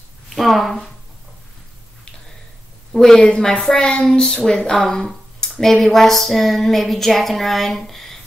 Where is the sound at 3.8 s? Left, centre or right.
Centre.